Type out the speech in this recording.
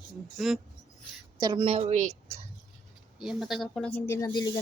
Turmeric. Yan, matagal ko lang hindi nadiligan.